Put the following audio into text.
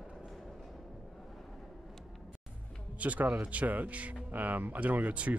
Just got out of the church. I didn't want to go too